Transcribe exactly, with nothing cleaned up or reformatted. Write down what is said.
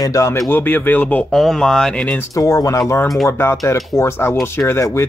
And um, it will be available online and in store. When I learn more about that, of course, I will share that with